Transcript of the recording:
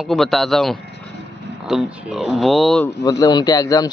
आपको बताता हूँ। तो वो मतलब उनके एग्ज़ाम।